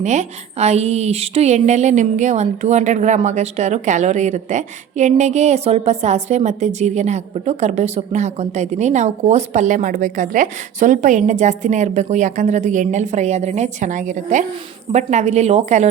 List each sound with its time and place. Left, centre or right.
0.0 s a woman's voice: right